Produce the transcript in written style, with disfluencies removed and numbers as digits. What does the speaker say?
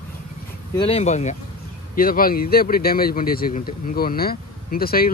இதுலேயும் பாருங்க, இதை பாருங்க, இதை எப்படி டேமேஜ் பண்ணி வச்சுருக்குன்ட்டு. இங்கே ஒன்று, இந்த சைடில்.